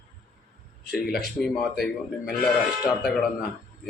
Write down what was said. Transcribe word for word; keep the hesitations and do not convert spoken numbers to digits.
ಶ್ರೀ ಲಕ್ಷ್ಮೀ ಮಾತೆಯು ನಿಮ್ಮೆಲ್ಲರ ಇಷ್ಟಾರ್ಥಗಳನ್ನು.